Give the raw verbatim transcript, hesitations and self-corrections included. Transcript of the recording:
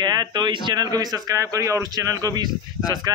है। तो इस चैनल को भी सब्सक्राइब करिए और उस चैनल को भी सब्सक्राइब।